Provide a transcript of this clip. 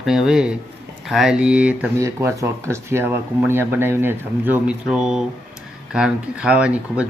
આપણે હવે ખાઈ લઈએ. તમે એકવાર ચોક્કસથી આવા કુમણિયા બનાવીને જમજો મિત્રો, કારણ કે ખાવાની ખૂબ જ.